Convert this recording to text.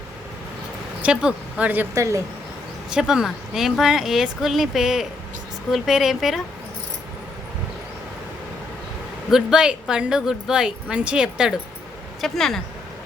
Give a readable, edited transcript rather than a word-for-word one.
చెప్పు, వాడు చెప్తాడులే. చెప్పమ్మా, ఏ స్కూల్? నీ స్కూల్ పేరు ఏం పేరు? Good boy Pandu, good boy, మంచిగా చెప్తాడు. చెప్పు నాన్న.